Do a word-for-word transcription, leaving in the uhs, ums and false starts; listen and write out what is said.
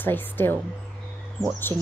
Lay still, watching.